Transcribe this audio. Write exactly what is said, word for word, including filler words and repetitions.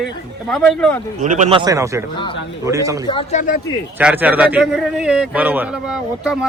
बाबा, इकडे वा तुम्ही. जोडी पण मस्त आहे ना सेठ? जोडी चांगली. चार चार जाती. चार चार जाती. डंगरे नाही आहे, काही. बरोबर. त्याला बा होता.